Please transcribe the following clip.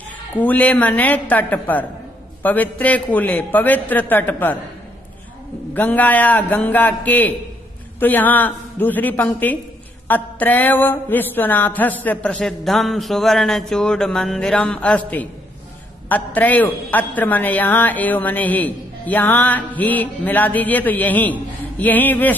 कूले मने तट पर, पवित्रे कूले पवित्र तट पर, गंगाया गंगा के। तो यहाँ दूसरी पंक्ति, अत्रैव विश्वनाथस्य प्रसिद्धम सुवर्णचूड मंदिरम अस्ति। अत्रैव, अत्र मने यहाँ, एव मने ही, यहाँ ही मिला दीजिए तो यहीं, यहीं।